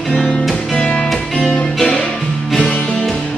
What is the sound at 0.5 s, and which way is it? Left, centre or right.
Music, left.